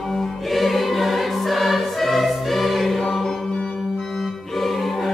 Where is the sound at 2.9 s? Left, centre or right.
Centre.